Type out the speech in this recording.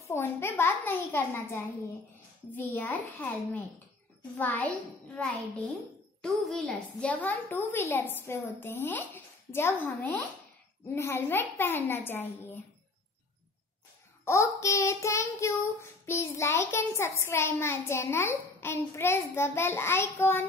Phone पे बात नहीं करना चाहिए। Wear helmet while riding two wheelers. जब हम टू व्हीलर्स पे होते हैं जब हमें हेलमेट पहनना चाहिए। Okay, thank you. Please like and subscribe my channel and press the bell icon.